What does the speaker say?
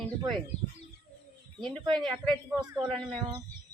నిండిపోయింది. ఎక్కడ ఎత్తిపోసుకోవాలండి మేము?